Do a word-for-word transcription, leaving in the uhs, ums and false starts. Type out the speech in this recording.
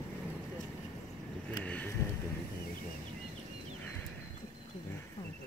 你变为就像点滴看过。